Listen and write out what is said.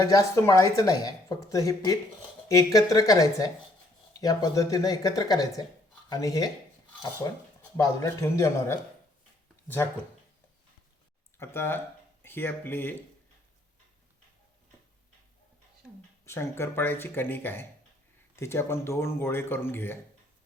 जास्त मळायचं नाही आहे, फक्त हे पीठ एकत्र करायचं आहे. या पद्धतीनं एकत्र करायचं आहे आणि हे आपण बाजूला ठेवून देणार आहोत झाकून. आता ही आपली शंकरपाळ्याची कणिक आहे, तिचे आपण दोन गोळे करून घेऊया.